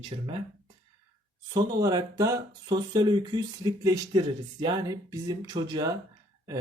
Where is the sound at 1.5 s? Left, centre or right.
Centre.